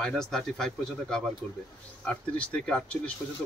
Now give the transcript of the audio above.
-35 পর্যন্ত কাভার করবে, 38 থেকে 48 পর্যন্ত।